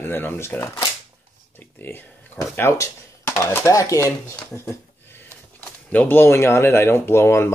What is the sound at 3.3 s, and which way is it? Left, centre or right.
Speech, left.